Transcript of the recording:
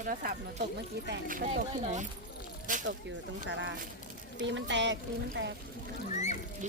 ทรศัพท์หนูตกเมื่อกี้แตก ไปตกที่ไหน ก็ตกอยู่ตรงศาลา ปีมันแตกปีมันแตก